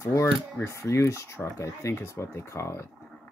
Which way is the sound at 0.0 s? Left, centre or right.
Left.